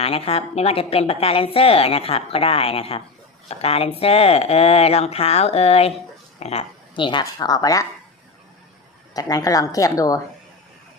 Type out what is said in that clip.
นะครับ ไม่ว่าจะเป็นปากกาเลนเซอร์นะครับ ก็ได้นะครับปากกาเลนเซอร์เอยรองเท้าเอยนะครับ นี่ครับเอาออกไปแล้ว จากนั้นก็ลองเทียบดู